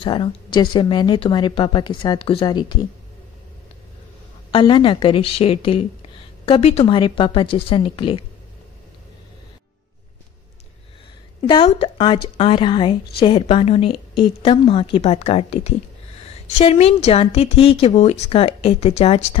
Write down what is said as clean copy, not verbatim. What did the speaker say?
गुजारूं जैसे मैंने तुम्हारे पापा के साथ गुजारी थी। अल्लाह ना करे शेर दिल कभी तुम्हारे पापा जैसा निकले। दाऊद आज आ रहा है। शहरबानो ने एकदम माँ की बात काट दी थी। शर्मीन जानती थी कि वो इसका एहतजाज था।